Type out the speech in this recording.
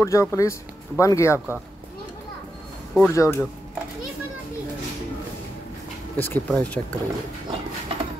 उठ जाओ प्लीज़, बन गया आपका। उठ जाओ उठ जाओ। इसकी प्राइस चेक करेंगे।